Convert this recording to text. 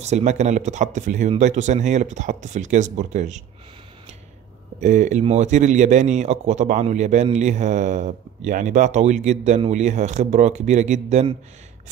المكنة اللي بتتحط في الهيونداي توسان هي اللي بتتحط في الكيا سبورتاج. المواتير الياباني أقوى طبعا، واليابان ليها يعني باع طويل جدا وليها خبرة كبيرة جدا.